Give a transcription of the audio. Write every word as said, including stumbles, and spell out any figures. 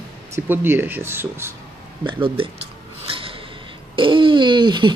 Si può dire cessoso? Beh, l'ho detto. E...